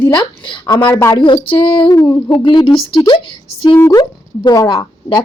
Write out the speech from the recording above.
দিলাম। আমার বাড়ি হচ্ছে হুগলি ডিস্ট্রিক্টে সিঙ্গুর বড়া।